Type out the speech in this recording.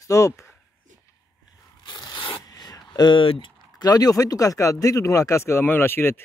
Stop! Claudio, fă tu casca, dă-i tu drumul la cască, mai la șiret.